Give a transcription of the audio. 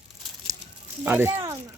Allez.